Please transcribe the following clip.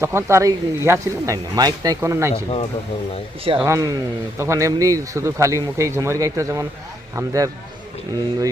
তখন তার এই ইহা ছিল নাই না, মাইক টাইক কোনো নাই ছিল। তখন তখন এমনি শুধু খালি মুখেই ঝুমুর গাইতো, যেমন আমাদের ওই।